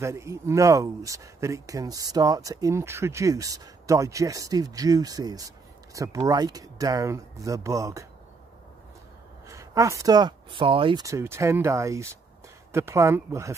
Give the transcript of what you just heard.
That it knows that it can start to introduce digestive juices to break down the bug. After 5 to 10 days, the plant will have